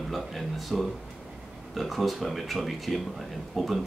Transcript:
Blood, and so the closed pyometra became an open